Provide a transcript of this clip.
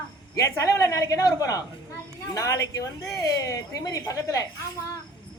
என் செலவுல நாளைக்கு என்ன வர போறோம்? நாளைக்கு வந்து திமிரி பக்கத்துல. ஆமா.